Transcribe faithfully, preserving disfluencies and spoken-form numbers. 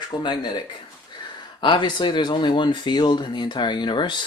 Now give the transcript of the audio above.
Magnetic. Obviously, there's only one field in the entire universe.